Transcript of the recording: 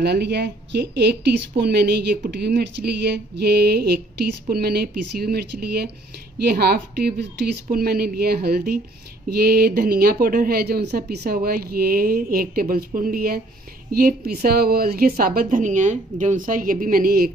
लिया है। ये 1 टीस्पून मैंने ये कुटी हुई मिर्च ली है, ये 1 टीस्पून मैंने पिसी हुई मिर्च ली है, ये हाफ टी स्पून मैंने लिया है हल्दी, ये धनिया पाउडर है जो उनसा पिसा हुआ है, ये 1 टेबल स्पून लिया है। ये पिसा हुआ, ये साबुत धनिया है जो उनसा, ये भी मैंने 1।